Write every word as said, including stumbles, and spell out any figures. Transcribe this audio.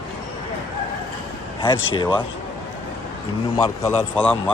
Her şey var. Ünlü markalar falan var.